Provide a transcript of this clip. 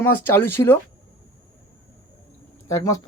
মাস চালু ছিল, এক মাস।